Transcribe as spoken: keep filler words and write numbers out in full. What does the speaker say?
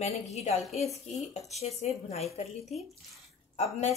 मैंने घी डाल के इसकी अच्छे से भुनाई कर ली थी। अब मैं।